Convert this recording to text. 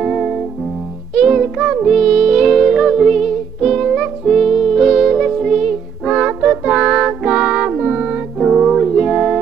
Il conduit, qui le suit, en tout temps comme en tout lieu.